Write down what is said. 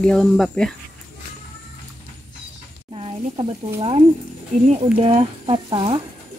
Dia lembab ya. Nah, ini kebetulan ini udah patah.